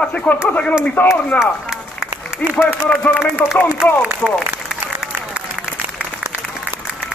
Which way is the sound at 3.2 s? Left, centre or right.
Centre.